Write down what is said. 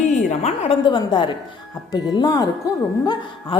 கம்பீரமாக நடந்து வந்தார். அப்போ எல்லாருக்கும் ரொம்ப